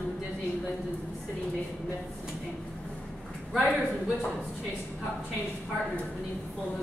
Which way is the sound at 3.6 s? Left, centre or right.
Left.